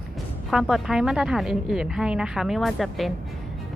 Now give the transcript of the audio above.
ความปลอดภัยมาตรฐานอื่น ๆ ให้นะคะ ไม่ว่าจะเป็น